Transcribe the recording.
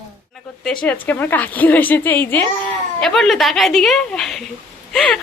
রান্না করতে এসে আজকে আমার কাকিও এসেছে, এই যে এ পড়লো তাকায় দিকে।